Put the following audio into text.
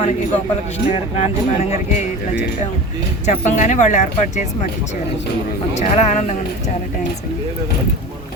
మనకి గోపాలకృష్ణ గారు, క్రాంతి మేడం గారికి ఇట్లా చెప్పాము. చెప్పంగానే వాళ్ళు ఏర్పాటు చేసి మాకు ఇచ్చారు. మాకు చాలా ఆనందంగా ఉంది. చాలా thanks అండి.